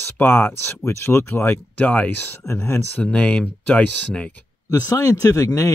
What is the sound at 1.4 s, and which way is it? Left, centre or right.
Speech, left.